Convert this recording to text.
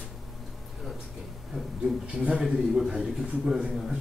테라 두 개. 중3 애들이 이걸 다 이렇게 풀 거라 생각하지.